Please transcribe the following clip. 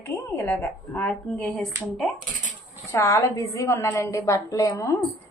ఇలాగ మార్కింగ్ వేసేసుకుంటే చాలా బిజీగా ఉన్నానండి. బట్టలేమో.